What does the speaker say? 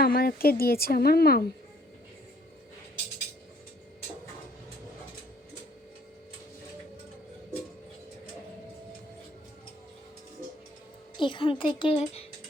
আমাকে দিয়েছে আমার মাম। এখান থেকে।